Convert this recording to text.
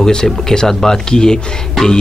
के साथ बात की है कि।